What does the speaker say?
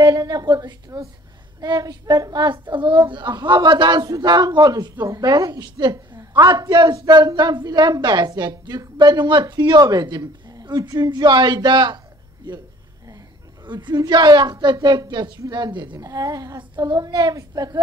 Böyle ne konuştunuz? Neymiş benim hastalığım? Havadan sudan konuştuk be. İşte at yarışlarından filan bahsettik. Ben ona tüyo verdim. Üçüncü ayda, üçüncü ayakta tek geç filan dedim. Hastalığım neymiş peki?